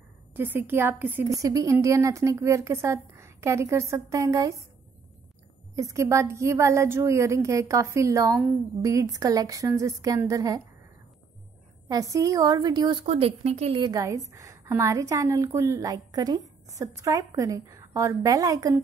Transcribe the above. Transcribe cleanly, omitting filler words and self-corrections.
जिसे कि आप किसी भी Indian ethnic wear के साथ कैरी कर सकते हैं गाइस। इसके बाद ये वाला जो इयरिंग है काफ़ी long beads collections इसके अंदर है। ऐसी ही और वीडियोस को देखने के लिए गाइस हमारे चैनल को लाइक करें, सब्सक्राइब करें और बेल आइकन।